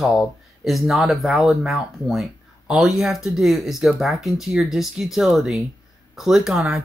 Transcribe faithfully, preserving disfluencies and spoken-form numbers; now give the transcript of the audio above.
Called is not a valid mount point. All you have to do is go back into your disk utility, click on I.